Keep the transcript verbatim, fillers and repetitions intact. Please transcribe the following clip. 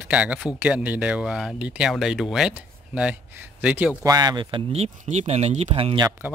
Tất cả các phụ kiện thì đều đi theo đầy đủ hết. Đây, giới thiệu qua về phần nhíp. Nhíp này là nhíp hàng nhập các bạn.